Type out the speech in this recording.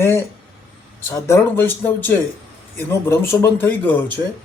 સાધારણ વૈષ્ણવ છે એનો બ્રહ્મ સંબંધ થઈ ગયો છે.